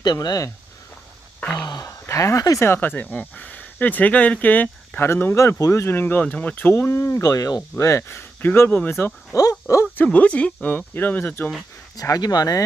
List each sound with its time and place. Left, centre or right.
0.0 s speech: left
1.4 s sigh: centre
1.9 s speech: left
2.6 s speech: left
7.7 s speech: left
9.3 s speech: left
9.9 s speech: centre
12.0 s speech: left